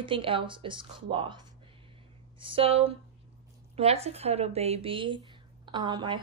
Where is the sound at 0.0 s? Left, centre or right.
Centre.